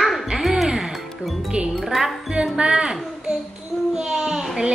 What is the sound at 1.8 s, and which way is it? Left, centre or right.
Speech, centre.